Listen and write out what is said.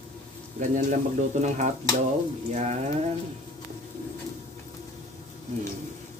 Ganyan lang magluto ng hotdog. Yan.